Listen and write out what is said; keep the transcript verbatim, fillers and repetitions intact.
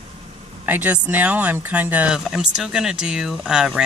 I just now I'm kind of, I'm still gonna do uh,